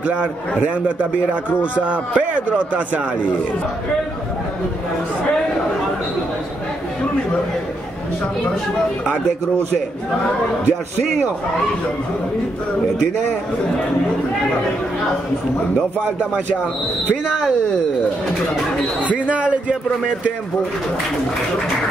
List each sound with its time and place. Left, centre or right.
0.0 s a man's voice: right
19.2 s a man's voice: right